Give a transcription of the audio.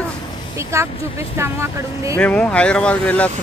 Peacock చూపిస్తాము, అక్కడ ఉంది. మేము హైదరాబాద్కి వెళ్ళొస్తున్నాం.